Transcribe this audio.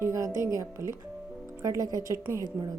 ಈಗ ಅದೇ ಗ್ಯಾಪಲ್ಲಿ ಕಡಲೆಕಾಯಿ ಚಟ್ನಿ ಹೇಗೆ ಮಾಡೋದು.